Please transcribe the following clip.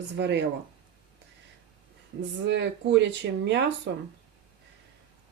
Зварила з курячим м'ясом.